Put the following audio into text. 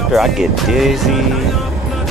I get dizzy.